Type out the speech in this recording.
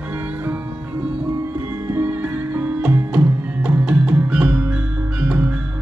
(no speech)